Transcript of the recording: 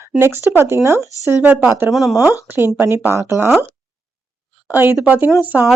Next பார்த்தீங்கன்னா, silver பாத்திரமும் நம்ம க்ளீன் பண்ணி பார்க்கலாம். இது பார்த்தீங்கன்னா,